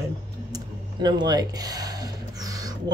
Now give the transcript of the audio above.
And I'm like,